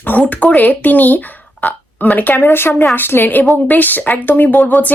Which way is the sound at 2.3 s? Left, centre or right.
Left.